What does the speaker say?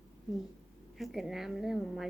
นี่ ถ้าเกิดน้ำเริ่มออกมา